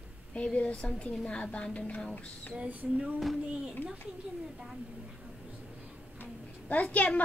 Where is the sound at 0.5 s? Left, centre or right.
Left.